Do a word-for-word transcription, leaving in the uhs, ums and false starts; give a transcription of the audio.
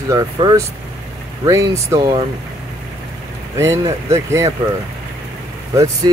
This is our first rainstorm in the camper. Let's see.